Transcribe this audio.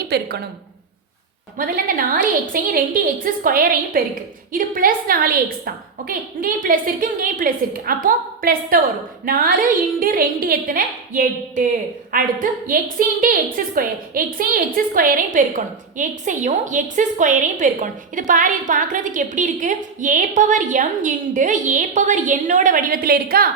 பெருக்கணும். முதல்ல இந்த 4 எக்ஸையும் 2 எக்ஸ் ஸ்கொயரையும் பெருக்கு. இது ப்ளஸ் 4 எக்ஸ் தான். ஓகே, இங்கேயும் ப்ளஸ் இருக்குது, இங்கேயும் ப்ளஸ் இருக்குது. அப்போ ப்ளஸ் தான் வரும். 4 இன்டு 2 எத்தனை? 8. அடுத்து X into X square, எக்ஸையும் X ஸ்கொயரையும் பெருக்கணும். எக்ஸையும் எக்ஸ் ஸ்கொயரையும் பெருக்கணும். இது பாரு, இது பார்க்குறதுக்கு எப்படி இருக்குது? A power m into a power என்னோட வடிவத்தில் இருக்கா?